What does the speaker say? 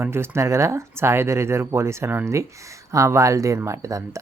చూస్తున్నారు కదా, సాయుధ రిజర్వ్ పోలీస్ అని ఉంది, వాళ్ళది అనమాట ఇదంతా.